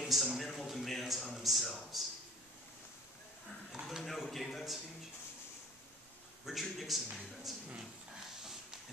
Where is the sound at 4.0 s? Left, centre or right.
Centre.